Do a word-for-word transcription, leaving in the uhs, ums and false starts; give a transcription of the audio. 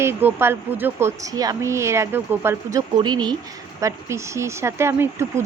এই গোপাল পুজো করছি। আমি এর আগে গোপাল পুজো করিনি, বাট পিসির সাথে আমি একটু পুজো।